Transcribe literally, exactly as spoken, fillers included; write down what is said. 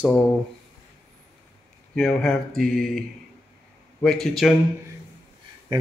So here you have the wet kitchen.